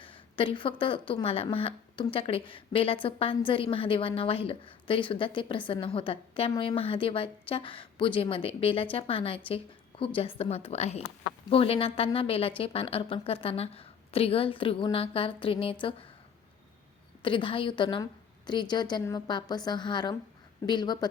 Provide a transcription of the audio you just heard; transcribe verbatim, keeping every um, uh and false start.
तरी फक्त तुम्हाला महा तुमच्याकडे बेलाचं पान जरी महादेवांना वाहिलं तरीसुद्धा ते प्रसन्न होतात. त्यामुळे महादेवाच्या पूजेमध्ये बेलाच्या पानाचे खूप जास्त महत्त्व आहे. भोलेनाथांना बेलाचे पान अर्पण करताना त्रिगल त्रिगुणाकार त्रिनेच त्रिधायुतनम त्रिजन्मपापसंहारम बिल्वपत्रम.